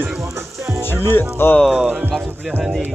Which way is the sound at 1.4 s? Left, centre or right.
Left.